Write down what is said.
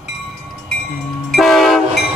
(no speech)